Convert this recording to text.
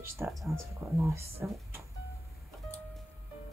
That down so we've got a nice, oh.